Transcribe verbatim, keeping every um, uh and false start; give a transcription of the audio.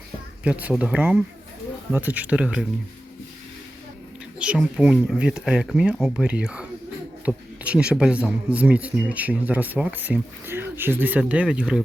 п'ятсот грам, двадцять чотири гривні. Шампунь від Екмі Оберіг, тобто, точніше бальзам зміцнюючий, зараз в акції шістдесят дев'ять гривень.